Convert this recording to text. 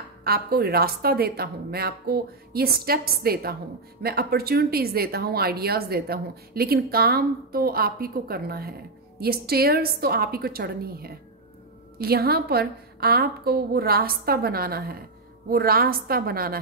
आपको रास्ता देता हूँ, मैं आपको ये स्टेप्स देता हूँ, मैं अपॉर्चुनिटीज़ देता हूँ, आइडियाज़ देता हूँ, लेकिन काम तो आप ही को करना है। ये स्टेयर्स तो आप ही को चढ़नी है। यहाँ पर आपको वो रास्ता बनाना है, वो रास्ता बनाना।